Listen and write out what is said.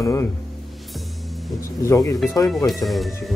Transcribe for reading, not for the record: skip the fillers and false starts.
여기 이렇게 서혜부가 있잖아요. 여기 지금.